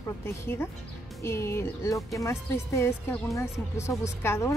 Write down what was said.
Protegida, y lo que más triste es que algunas incluso buscadoras.